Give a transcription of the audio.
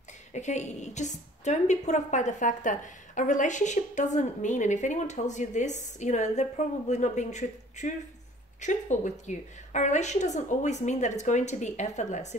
Okay, just don't be put off by the fact that a relationship doesn't mean, and if anyone tells you this, they're probably not being truthful with you. A relationship doesn't always mean that it's going to be effortless.